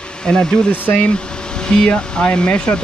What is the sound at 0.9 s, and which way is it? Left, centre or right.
Speech, left.